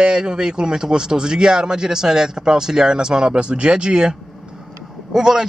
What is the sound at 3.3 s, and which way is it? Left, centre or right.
Speech, right.